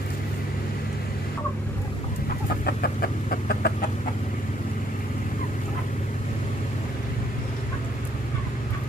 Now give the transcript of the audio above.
(no speech)